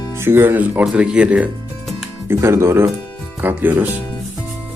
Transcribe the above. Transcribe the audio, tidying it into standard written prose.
Şu gördüğünüz ortadaki yeri yukarı doğru katlıyoruz.